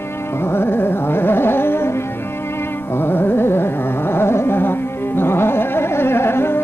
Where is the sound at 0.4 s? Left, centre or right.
Left.